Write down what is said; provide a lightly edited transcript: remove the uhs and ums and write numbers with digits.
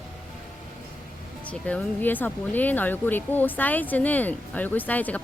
지금 위에서 보는 얼굴이고 사이즈는 얼굴 사이즈가